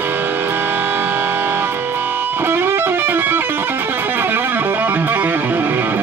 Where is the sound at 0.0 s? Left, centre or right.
Right.